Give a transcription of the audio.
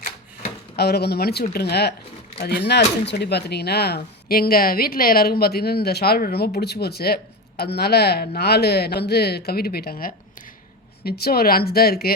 அவரை கொஞ்சம் மன்னிச்சு விட்ருங்க. அது என்ன ஆச்சுன்னு சொல்லி பார்த்துட்டிங்கன்னா, எங்கள் வீட்டில் எல்லாருக்கும் பார்த்தீங்கன்னா இந்த ஷால் ரொம்ப பிடிச்சி போச்சு. அதனால 4 வந்து கவிட்டு போயிட்டாங்க. மிச்சம் ஒரு 5 தான் இருக்குது.